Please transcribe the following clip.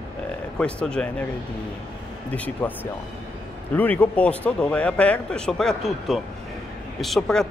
questo genere di situazioni. L'unico posto dove è aperto e soprattutto.